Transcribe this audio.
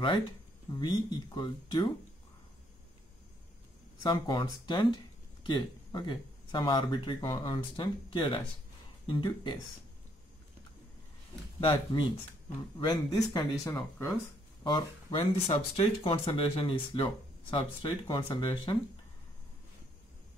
Write V equal to some constant K, okay, some arbitrary constant K dash into S. That means when this condition occurs, or when the substrate concentration is low, substrate concentration